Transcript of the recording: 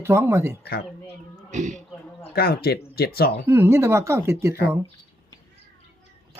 2มาสิ ครับ 9772 นี่แต่ว่า9772